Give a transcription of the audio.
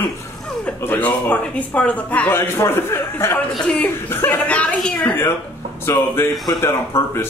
I was like, oh. He's part of the pack. He's part of the pack. He's part of the team. Get him out of here. Yep. So they put that on purpose.